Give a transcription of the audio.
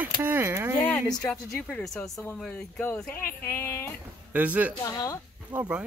Yeah, and it's Drop to Jupiter, so it's the one where he goes. Is it? Uh-huh. All right.